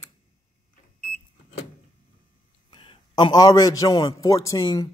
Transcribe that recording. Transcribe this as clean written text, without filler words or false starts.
I'm already joined 14.